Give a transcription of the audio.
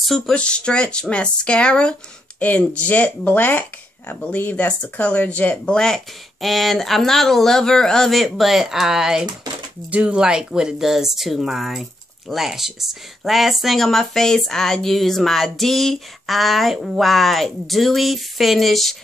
Superstretch Mascara in Jet Black. I believe that's the color, Jet Black. And I'm not a lover of it, but I do like what it does to my lashes. Last thing on my face, I use my DIY Dewy Finish.